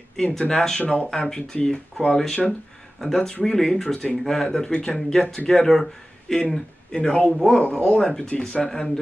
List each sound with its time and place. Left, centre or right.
0.1 s speech: centre
0.7 s speech: left; by 6.4 s centre
6.9 s speech: centre